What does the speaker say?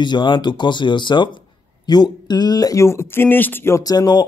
Use your hand to curse yourself. You finished your tenure.